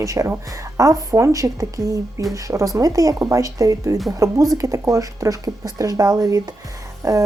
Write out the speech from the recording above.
Чергу. А фончик такий більш розмитий, як ви бачите, відповідно, гарбузики також трошки постраждали від.